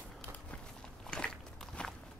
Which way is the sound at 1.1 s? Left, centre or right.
Centre.